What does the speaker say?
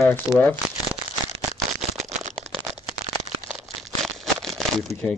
Packs left. See if we can't